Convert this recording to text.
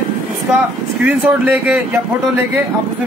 उसका स्क्रीनशॉट लेके या फोटो लेके आप उसमें।